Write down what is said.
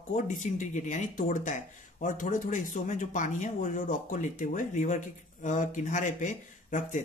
को डिसइंटीग्रेट यानी तोड़ता है और थोड़े थोड़े हिस्सों में जो पानी है वो जो रॉक को लेते हुए रिवर के किनारे पे रखते।